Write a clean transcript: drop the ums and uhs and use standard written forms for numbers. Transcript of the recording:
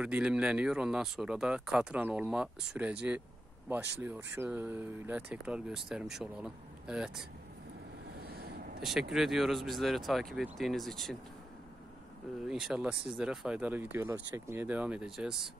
Dilimleniyor. Ondan sonra da katran olma süreci başlıyor. Şöyle tekrar göstermiş olalım. Evet. Teşekkür ediyoruz bizleri takip ettiğiniz için. İnşallah sizlere faydalı videolar çekmeye devam edeceğiz.